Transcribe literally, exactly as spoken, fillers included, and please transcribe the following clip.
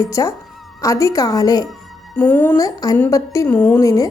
അതികാലെ മൂന്ന് അൻപത്തി മൂന്നിന്.